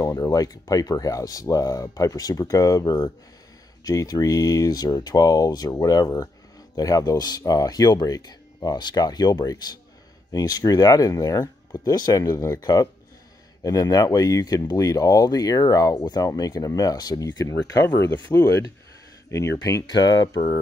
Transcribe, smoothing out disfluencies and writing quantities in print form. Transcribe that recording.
Cylinder like Piper has, Piper Super Cub or J3s or 12s or whatever that have those heel brake, Scott heel brakes. And you screw that in there, put this end of the cup, and then that way you can bleed all the air out without making a mess. And you can recover the fluid in your paint cup or